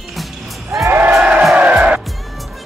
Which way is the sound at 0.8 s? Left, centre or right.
Right.